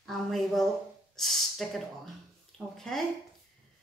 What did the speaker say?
And we will stick it on, okay?